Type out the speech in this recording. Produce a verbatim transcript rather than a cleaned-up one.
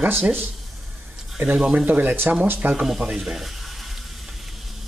Gases en el momento que la echamos, tal como podéis ver.